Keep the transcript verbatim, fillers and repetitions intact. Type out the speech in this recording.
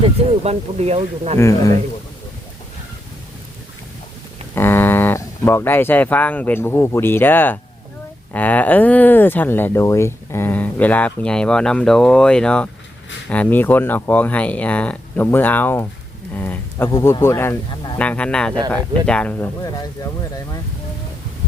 จะซื้อมันผู้เดียวอยู่นั่น อืมอืม อ่าบอกได้ใช่ฟังเป็นผู้ผู้ผู้ดีเด้อ อ่าเออท่านแหละโดยอ่าเวลาผู้ใหญ่เว้านำโดยเนาะ อ่ามีคนเอาของให้อ่านมมือเอาอ่าเอาพูดพูดพูดอันนางหันหน้าใส่พระอาจารย์เพิ่น เมื่อใดเสียเมื่อใดไหม